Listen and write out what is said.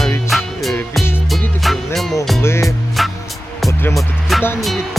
Навіть більшість політиків не могли отримати такі дані від